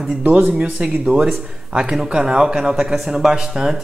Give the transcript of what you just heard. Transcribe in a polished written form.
De 12 mil seguidores aqui no canal, o canal está crescendo bastante.